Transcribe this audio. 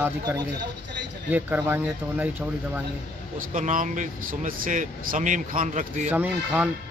शादी करेंगे, ये करवाएंगे तो नई चौड़ी दबाएंगे। उसका नाम भी सुमित से शमीम खान रख दिया। शमीम खान।